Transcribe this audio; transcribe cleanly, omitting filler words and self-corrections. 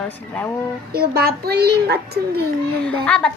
이거 마블링 같은 게 있는데. 아, 맞다.